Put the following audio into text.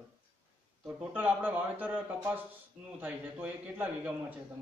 તો ટોટલ આપણે વાવેતર કપાસનું થાય છે, તો એ કેટલા વીઘામાં છે?